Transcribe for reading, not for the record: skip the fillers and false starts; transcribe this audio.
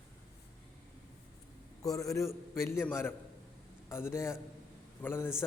ഒരു വലിയ മരം, അതിനെ വളരെ.